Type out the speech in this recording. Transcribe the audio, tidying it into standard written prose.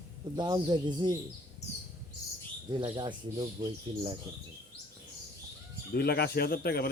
দাম চাইতেছি 2 লাখ 80, 90, 3 লাখ। 2,80,000 টাকা। মানে।